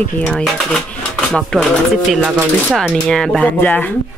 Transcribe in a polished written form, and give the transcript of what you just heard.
कि यो के अरे मक्टुहरूमा चाहिँ तेल लगाउँदैछ। अनि यहाँ भान्जा।